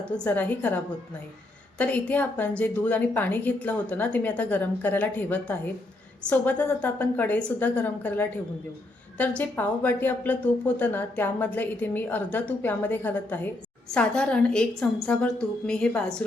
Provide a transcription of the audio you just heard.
जराही खराब होत नाही. तर इथे आपण जे दूध आणि पाणी घेतलं होतं ना, ते मी आता गरम करायला ठेवत आहे. सोबतच आता आपण कढईसुद्धा गरम करायला ठेवून देऊ. तर जे पाववाटी आपलं तूप होतं ना, त्यामधलं इथे मी अर्ध तूप यामध्ये घालत आहे. साधारण 1 चमचाभर तूप मी हे बाजूला.